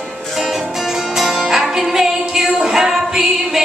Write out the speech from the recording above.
I can make you happy.